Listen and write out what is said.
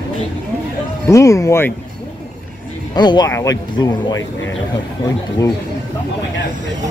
Blue and white. I don't know why I like blue and white, man. I like blue.